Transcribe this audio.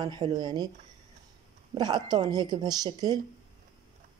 حلو يعني. راح اقطعهم هيك بهالشكل.